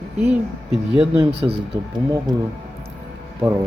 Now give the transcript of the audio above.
І під'єднуємося за допомогою паролю.